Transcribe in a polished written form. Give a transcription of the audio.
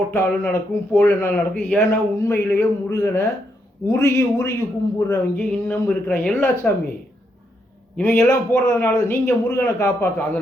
போட்டாலும் நடக்கும், போடலனாலும் நடக்கும். ஏன்னா உண்மையிலேயே முருகனை உருகி உருகி கும்பிட்றவங்க இன்னும் இருக்கிறாங்க. எல்லா சாமியையும் இவங்க எல்லாம் போடுறதுனால நீங்கள் முருகனை காப்பாற்றலாம். அந்த.